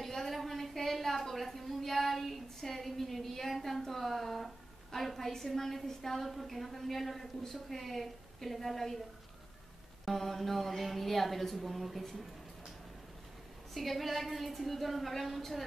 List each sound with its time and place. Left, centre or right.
0.0 s a sound: centre
4.9 s a woman's voice: centre
10.0 s a woman's voice: centre
13.7 s a woman's voice: centre